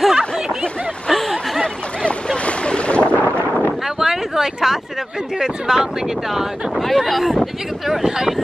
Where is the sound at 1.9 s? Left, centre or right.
Left.